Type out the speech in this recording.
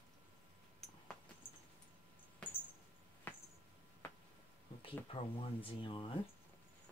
We'll keep her onesie on.